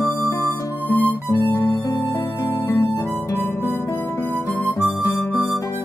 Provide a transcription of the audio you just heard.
(no speech)